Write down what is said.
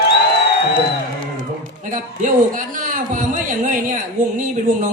ขอบคุณครับ นะครับ เดี๋ยวโอกาสหน้าฟ้าไม่อย่างไงเนี่ย วงนี้เป็นวงน้อง